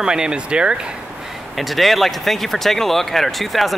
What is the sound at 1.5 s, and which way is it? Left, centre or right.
Speech, centre.